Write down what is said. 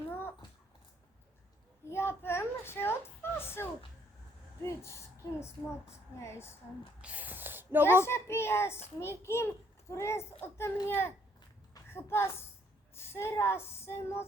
No, ja bym się odważył bić z kimś mocniejszym. Ja No bo się biję z Mikim, który jest ode mnie chyba z trzy razy.